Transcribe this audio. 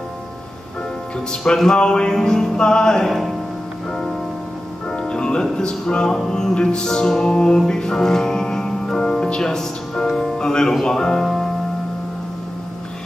Could spread my wings and fly and let this grounded soul be free for just a little while.